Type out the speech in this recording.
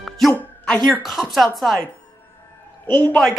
Yo, I hear cops outside. Oh my